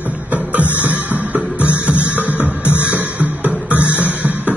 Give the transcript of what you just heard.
(no speech)